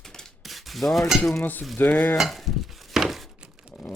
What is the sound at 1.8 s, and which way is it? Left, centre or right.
Speech, left.